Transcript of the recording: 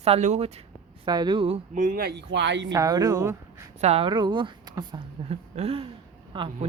ซาลู ซาลู มึงอะอีควายหมี ซาลูซาลู อ่ะกู